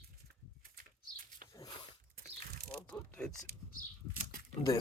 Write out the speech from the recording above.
От тут дивіться.